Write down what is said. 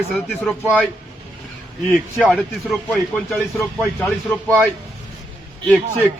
37 रुपये, 138 रुपये, 39 रुपये, 40 रुपये, 100.